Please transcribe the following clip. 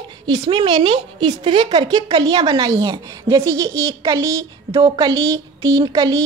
इसमें मैंने इस तरह करके कलियां बनाई हैं, जैसे ये एक कली, दो कली, तीन कली।